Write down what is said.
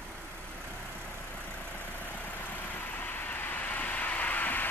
(no speech)